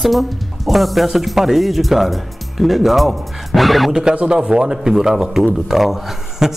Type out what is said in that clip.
Olha a peça de parede, cara. Que legal. Lembra muito a casa da avó, né? Pendurava tudo e tal.